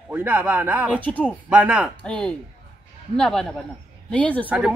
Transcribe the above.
Olina abaana aba? Ekituufu. Bana. Nina abaana bana, naye nze nsobola.